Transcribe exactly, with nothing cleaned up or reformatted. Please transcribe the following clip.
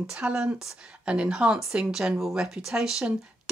Talent and enhancing general reputation.